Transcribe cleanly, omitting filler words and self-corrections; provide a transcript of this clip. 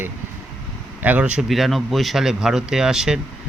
1192 সালে ভারতে আসেন।